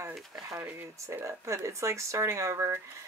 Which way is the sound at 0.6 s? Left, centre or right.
Right.